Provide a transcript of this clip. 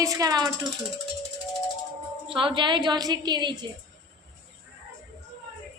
পরিষ্কার আমার টুসু, সব জায়গায় জল ছিটিয়ে দিয়েছে।